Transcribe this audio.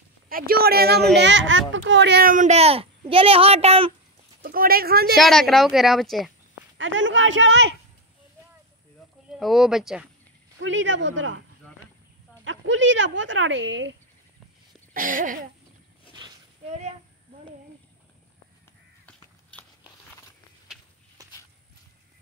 एह् जोड़ें दा मुंडा ऐ, एह् पकौड़ें दा मुंडा ऐ। जेल्लै हर टाइम पकौड़े खांदे। इशारा कराओ केह्ड़ा बच्चे। इधर नू कर इशारा ओए। ओ बच्चा। कुली दा पोतरा। एह् कुली दा पोतरा रे।